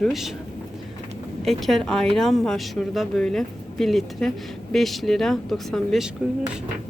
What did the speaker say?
Kuruş. Eker ayran var şurada böyle 1 litre 5 lira 95 kuruş.